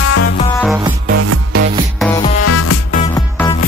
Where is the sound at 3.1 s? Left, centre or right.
Centre.